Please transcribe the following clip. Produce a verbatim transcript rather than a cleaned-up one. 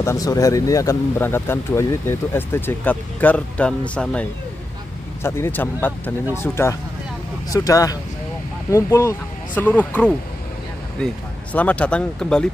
Dan sore hari ini akan memberangkatkan dua unit, yaitu S T J Katgar dan Sanai. Saat ini jam empat dan ini sudah sudah ngumpul seluruh kru. Nih, selamat datang kembali.